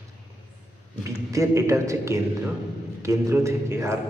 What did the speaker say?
বৃত্তের এটা হচ্ছে কেন্দ্র, কেন্দ্র থেকে আর।